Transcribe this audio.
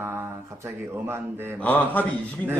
갑자기 엄한데 아, 합이 20인데.